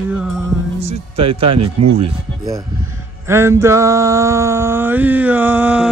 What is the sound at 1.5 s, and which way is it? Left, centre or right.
Speech, right.